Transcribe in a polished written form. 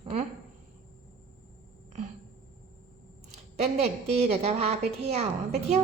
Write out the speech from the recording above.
เป็นเด็กดีเดี๋ยวจะพาไปเที่ยว ไปเที่ยว